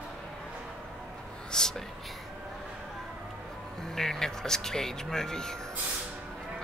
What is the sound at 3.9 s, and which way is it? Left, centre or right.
Speech, centre.